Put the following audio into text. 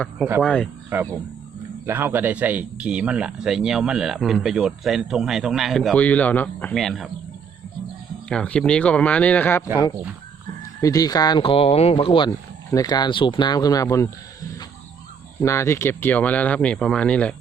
ของควาย ครับผม แล้วเฮาก็ได้ใส่ขี้มันละใส่เงี้ยวมันละเป็นประโยชน์ใส่ทงไห้ทงหน้า เป็นปุ๋ยอยู่แล้วเนาะ แม่นครับ คลิปนี้ก็ประมาณนี้นะครับ ของ ครับผม วิธีการของบักอ้วนในการสูบน้ำขึ้นมาบนนาที่เก็บเกี่ยวมาแล้วนะครับนี่ประมาณนี้แหละ